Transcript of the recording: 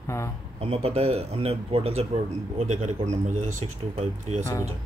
हाँ। हमें पता है, हमने पोर्टल से वो देखा रिकॉर्ड नंबर जैसे 6253 ऐसे कुछ है।